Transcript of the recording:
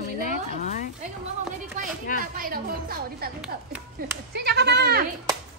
Đấy. Đấy, hôm nay đi quay, thích ra quay đầu hôm sau đi tập. Xin chào các bạn.